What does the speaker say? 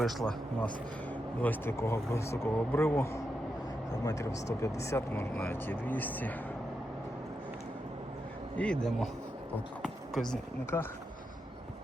Вийшла у нас до ось такого високого обриву, метрів 150, може навіть і 200. І йдемо по вказівниках.